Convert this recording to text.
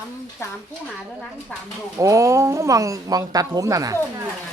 สามคู่หาเท่านั้นสามห้อง โอ้มองตัดผมนั่นน่ะ ส้มน่ะ